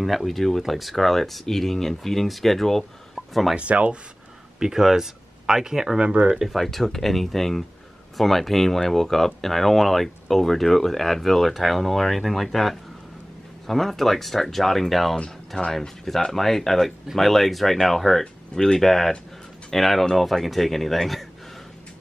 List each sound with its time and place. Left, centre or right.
0.0 s speech: centre
3.2 s a sound: centre
3.5 s speech: right
4.6 s speech: centre
5.9 s speech: right
6.5 s speech: centre